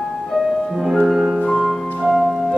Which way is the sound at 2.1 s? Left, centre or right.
Centre.